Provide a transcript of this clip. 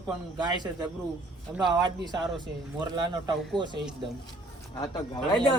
પણ ગાય છે જબરું, એમનો અવાજ બી સારો છે, મોરલાનો ટવકો છે એકદમ. હા, તો ગવડાઈ દો.